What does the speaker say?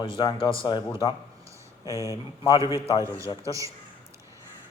O yüzden Galatasaray buradan mağlubiyetle ayrılacaktır.